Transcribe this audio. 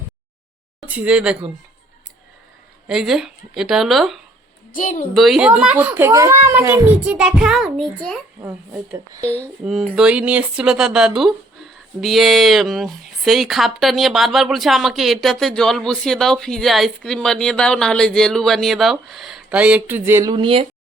এই দেখুন, এই যে এটা হলো দই দুপুর থেকে। আমাকে নিচে দেখাও, নিচে। এই তো দই নিয়ে এসেছিল তার দাদু, দিয়ে সেই খাপটা নিয়ে বারবার বলছে আমাকে এটাতে জল বসিয়ে দাও, ফ্রিজে আইসক্রিম বানিয়ে দাও, নাহলে জেলু বানিয়ে দাও। তাই একটু জেলু নিয়ে।